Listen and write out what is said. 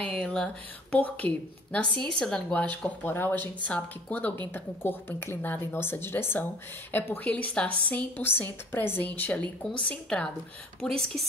Ela. Porque na ciência da linguagem corporal a gente sabe que quando alguém está com o corpo inclinado em nossa direção, é porque ele está 100% presente ali, concentrado. Por isso que